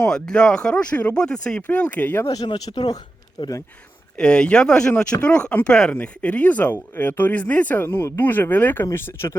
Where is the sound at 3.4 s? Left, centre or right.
Left.